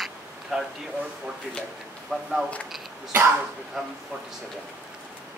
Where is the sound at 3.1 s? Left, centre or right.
Right.